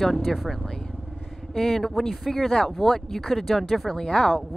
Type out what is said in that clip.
Done differently. And when you figure that what you could have done differently out,